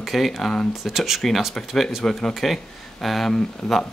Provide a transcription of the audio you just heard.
Okay, and the touchscreen aspect of it is working okay. That